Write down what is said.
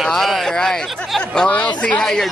All right. Well, we'll see how your